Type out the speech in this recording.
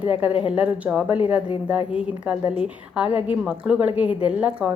ಯಾಕಂದರೆ ಎಲ್ಲರೂ ಜಾಬಲ್ಲಿರೋದ್ರಿಂದ ಈಗಿನ ಕಾಲದಲ್ಲಿ, ಹಾಗಾಗಿ ಮಕ್ಕಳುಗಳಿಗೆ ಇದೆಲ್ಲ.